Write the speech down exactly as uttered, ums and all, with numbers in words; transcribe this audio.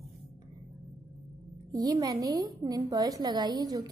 ये मैंने nail polish लगाई है जो।